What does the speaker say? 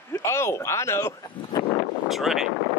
Oh, I know. Train.